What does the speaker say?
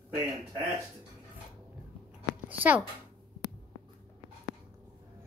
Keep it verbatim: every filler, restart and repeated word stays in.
Fantastic. So.